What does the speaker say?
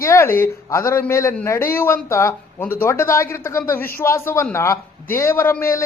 ಕೇಳಿ ಅದರ ಮೇಲೆ ನಡೆಯುವಂಥ ಒಂದು ದೊಡ್ಡದಾಗಿರ್ತಕ್ಕಂಥ ವಿಶ್ವಾಸವನ್ನ ದೇವರ ಮೇಲೆ.